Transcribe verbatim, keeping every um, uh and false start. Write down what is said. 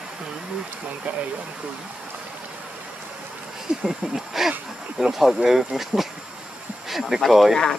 ឡើងកៅអីអង្គុយ លំផកអឺដឹកយ។